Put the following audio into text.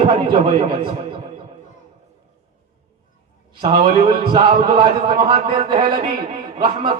অপরিহার্য হয়ে গেছে। শাহ আব্দুল আজিজ মুহাদ্দিস দেহলভী।